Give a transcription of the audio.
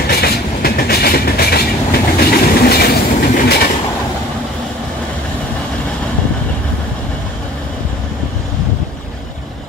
(no speech)